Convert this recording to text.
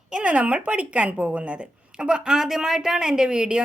ഇന്ന് നമ്മൾ പഠിക്കാൻ പോകുന്നത്. അപ്പോൾ ആദ്യമായിട്ടാണ് എന്റെ വീഡിയോ.